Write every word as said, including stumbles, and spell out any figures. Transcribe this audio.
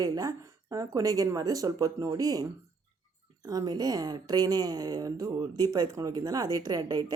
ಇಲ್ಲ. ಕೊನೆಗೇನು ಮಾಡಿದೆ, ಸ್ವಲ್ಪ ಹೊತ್ತು ನೋಡಿ ಆಮೇಲೆ ಟ್ರೈನೇ ಒಂದು ದೀಪ ಎತ್ಕೊಂಡು ಹೋಗಿದ್ನಲ್ಲ, ಅದೇ ಟ್ರೇ ಅಡ್ಡ ಇಟ್ಟೆ.